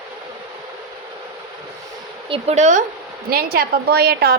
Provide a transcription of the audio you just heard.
ఇప్పుడు నేను చెప్పబోయే టాపిక్.